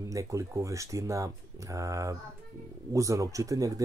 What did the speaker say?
Nekoliko veština uzanog čitanja gde